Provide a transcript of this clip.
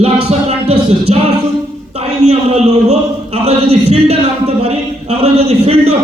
Laksa contest যা আসুক তাই নিয়ে আমরা লড়বো। আমরা যদি ফিল্ডে নামতে পারি, আমরা যদি ফিল্ড।